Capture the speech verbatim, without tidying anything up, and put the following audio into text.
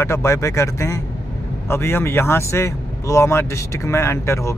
Tata bye bye करते हैं। अभी हम यहाँ से पुलवामा डिस्ट्रिक्ट में एंटर हो।